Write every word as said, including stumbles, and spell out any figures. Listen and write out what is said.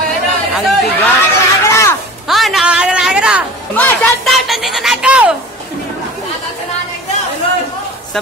Ang bigat. Nakakalaga na! Ha, nakakalaga na! Oh, shout out! Nandito na ako! Sa